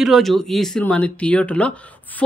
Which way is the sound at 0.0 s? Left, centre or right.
Centre.